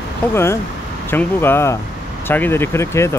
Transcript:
혹은 정부가 자기들이 그렇게 해도.